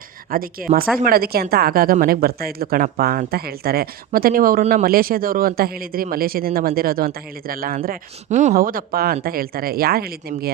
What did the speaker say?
ಅದಕ್ಕೆ ಮಸಾಜ್ ಮಾಡೋದಕ್ಕೆ ಅಂತ ಆಗಾಗ ಮನೆಗೆ ಬರ್ತಾ ಇದ್ಲು ಕಣಪ್ಪ ಅಂತ ಹೇಳ್ತಾರೆ. ಮತ್ತು ನೀವು ಅವರನ್ನು ಮಲೇಷ್ಯಾದವರು ಅಂತ ಹೇಳಿದ್ರಿ, ಮಲೇಷ್ಯಾದಿಂದ ಬಂದಿರೋದು ಅಂತ ಹೇಳಿದ್ರಲ್ಲ ಅಂದರೆ, ಹ್ಞೂ ಹೌದಪ್ಪ ಅಂತ ಹೇಳ್ತಾರೆ. ಯಾರು ಹೇಳಿದ್ದು ನಿಮಗೆ?